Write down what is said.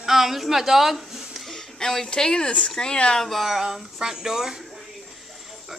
This is my dog, and we've taken the screen out of our front door.